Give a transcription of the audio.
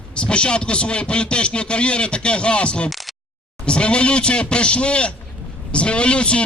З початку своєї політичної кар'єри таке гасло: з революцією прийшли, з революцією.